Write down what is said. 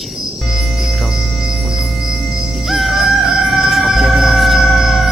বিক্রম বলল, এ কি, তো সব জায়গায় আসছে।